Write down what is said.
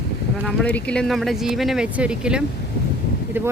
അപ്പോൾ നമ്മളൊരിക്കലും നമ്മുടെ ജീവനെ വെച്ചൊരിക്കലും ഇതുപോലെ.